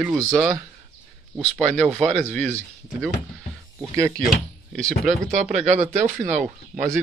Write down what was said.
Ele usar os painéis várias vezes, entendeu? Porque aqui, ó, esse prego tá pregado até o final, mas ele